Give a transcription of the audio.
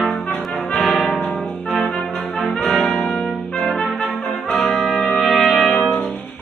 (no speech)